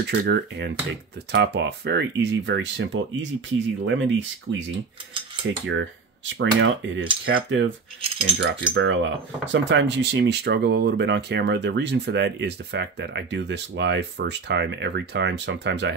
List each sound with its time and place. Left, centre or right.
0.0 s speech: right
5.7 s speech: right